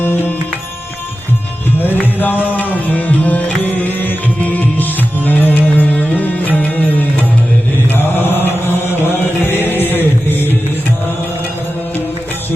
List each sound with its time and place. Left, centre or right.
0.0 s music: left
1.8 s music: left
7.9 s mantra: left
9.0 s music: left